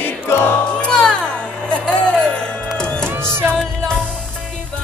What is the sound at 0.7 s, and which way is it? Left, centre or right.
Music, centre.